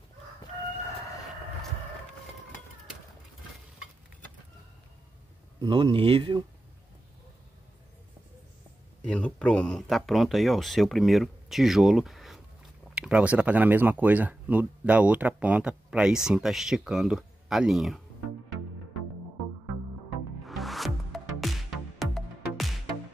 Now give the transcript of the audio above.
No nível e no prumo. Tá pronto aí, ó, o seu primeiro tijolo. Pra você tá fazendo a mesma coisa no da outra ponta, pra aí sim tá esticando a linha.